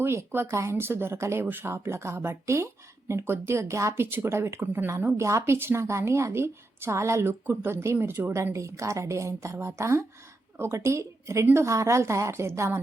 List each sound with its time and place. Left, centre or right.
0.0 s a woman's voice: right
5.1 s a woman's voice: right